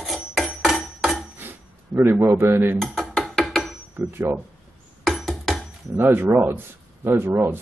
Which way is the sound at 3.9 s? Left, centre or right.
Right.